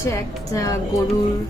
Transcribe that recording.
একটা গরুর।